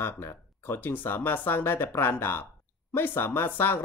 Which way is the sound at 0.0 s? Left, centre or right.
Left.